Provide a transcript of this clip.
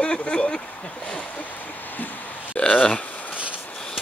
Så. Yeah.